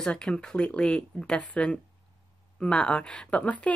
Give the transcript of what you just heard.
Is a completely different matter. But my